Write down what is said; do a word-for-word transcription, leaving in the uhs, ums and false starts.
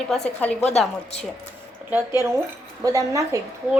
પાસે ખાલી બદામ જ છે, એટલે અત્યારે હું બદામ નાખી થોડી.